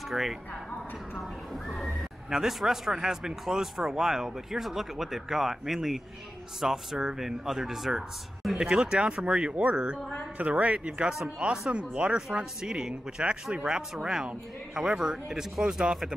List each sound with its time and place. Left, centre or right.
0.1 s a man's voice: centre
1.7 s a man's voice: centre